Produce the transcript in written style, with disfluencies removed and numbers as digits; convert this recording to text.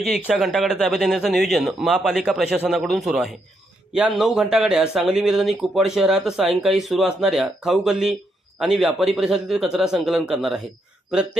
रिक्षा घंटागाड्या ताब्यात देण्याचं नियोजन महापालिका प्रशासनाकडून सुरू आहे. या 9 घंटागाड्या सांगली, मिरज आणि कुपवाड शहरात सायंकाळी सुरू असणाऱ्या खाऊ गल्ली आणि व्यापारी परिसरातील कचरा संकलन करणार आहेत. प्रत्येक